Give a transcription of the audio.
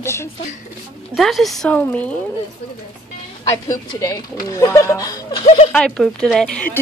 That is so mean. I pooped today. Wow. I pooped today.